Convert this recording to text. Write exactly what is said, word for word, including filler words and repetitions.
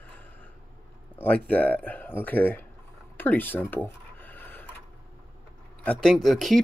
Like that. Okay, pretty simple. I think the key